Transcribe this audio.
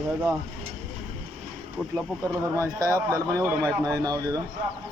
का कुठला पुकारला बरं माझी काय आपल्याला पण एवढं माहीत नाही नाव त्याचं.